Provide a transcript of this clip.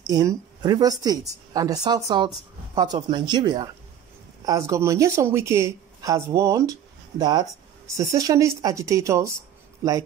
In Rivers State and the South-South part of Nigeria, as Governor Nyesom Wike has warned that secessionist agitators like